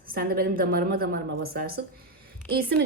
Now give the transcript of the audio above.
Sen de benim damarıma damarıma basarsın. İyisi mi?